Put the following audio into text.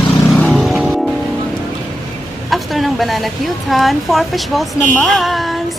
After ng banana cutan, for fish balls naman.